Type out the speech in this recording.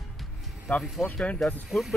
Darf ich vorstellen, das ist Kumpel.